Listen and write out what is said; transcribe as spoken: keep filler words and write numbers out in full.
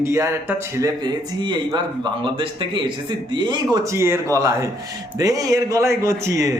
ইন্ডিয়ার একটা ছেলে পেয়েছি, এইবার বাংলাদেশ থেকে এসেছি, দেই গচিয়ে এর গলায়, দেই এর গলায় গচিয়ে।